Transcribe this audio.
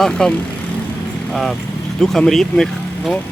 Духам рідних. Ну,